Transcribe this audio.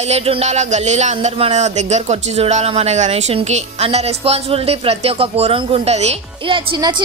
Highlight ఉండాలా, గల్లీలో అందరు మన దగ్గరకు వచ్చి చూడాలా మన గణేషునికి అన్న రెస్పాన్సిబిలిటీ ప్రతి ఒక్క పోరోనికి ఉంటది. ఇలా చిన్న.